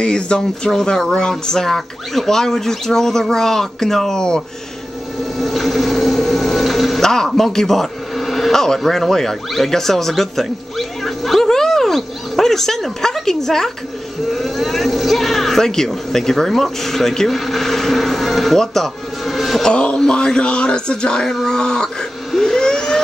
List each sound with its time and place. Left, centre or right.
0.0 s speech: centre
5.4 s speech: centre
19.6 s speech: centre
22.3 s vehicle: centre